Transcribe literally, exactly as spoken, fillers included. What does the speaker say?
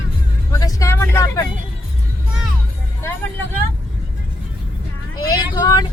मग काय म्हणलं आपण? काय म्हणलं ग? A god.